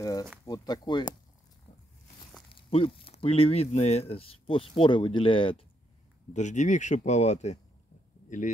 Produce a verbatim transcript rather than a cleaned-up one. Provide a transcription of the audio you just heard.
Вот такой пылевидные споры выделяет дождевик шиповатый или.